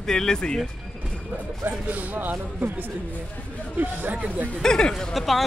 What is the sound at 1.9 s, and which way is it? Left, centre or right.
Speech, right.